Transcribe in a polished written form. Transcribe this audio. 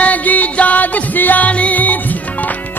जाग सियानी थी।